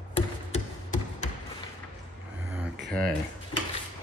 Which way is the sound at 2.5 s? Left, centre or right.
Centre.